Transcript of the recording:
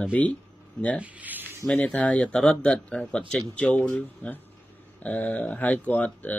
នប៊ីណា មានន័យថា យតរដិត គាត់ចេញចូលណា ហើយគាត់